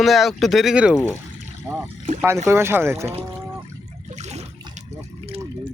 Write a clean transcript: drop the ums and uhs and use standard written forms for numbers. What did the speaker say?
মনে হয় একটু দেরি করে হবো, পানি কমে সারা তো।